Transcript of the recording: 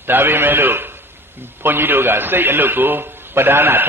ဒါပေမဲ့လို့ ဘုန်းကြီးတို့က စိတ်အလုပ်ကို ပဓာနထ